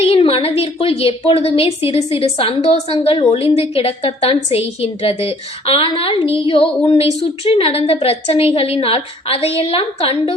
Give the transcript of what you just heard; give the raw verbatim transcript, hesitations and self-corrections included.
மனதிற்குள் எப்பொழுதுமே சிறு சிறு சந்தோஷங்கள் ஒளிந்து கிடக்கத்தான் செய்கின்றது. ஆனால் நீயோ உன்னை சுற்றி நடந்த பிரச்சனைகளினால் அதையெல்லாம் கண்டும்.